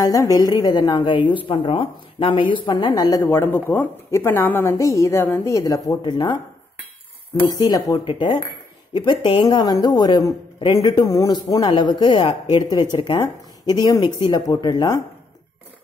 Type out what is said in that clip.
தான் வெள்ளரி விதை நாங்கள் யூஸ் பண்ணுறோம். நாம் யூஸ் பண்ணால் நல்லது உடம்புக்கும். இப்போ நாம் வந்து இதை வந்து இதில் போட்டுடலாம். மிக்சியில் போட்டுட்டு இப்போ தேங்காய் வந்து ஒரு 2 to 3 spoon அளவுக்கு எடுத்து வச்சுருக்கேன். இதையும் மிக்சியில் போட்டுடலாம்.